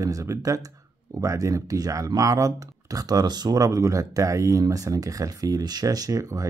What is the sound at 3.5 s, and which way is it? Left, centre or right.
Speech, right.